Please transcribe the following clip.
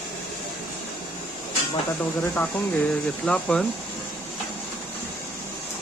बटाटा वगैरे टाकून घेतला आपण.